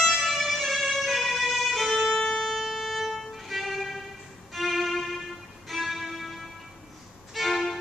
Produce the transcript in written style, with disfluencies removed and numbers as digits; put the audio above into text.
(no speech)